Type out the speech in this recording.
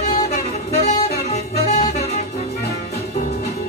(no speech)